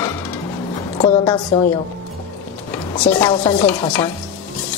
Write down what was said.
锅中倒食用油，先下入蒜片炒香。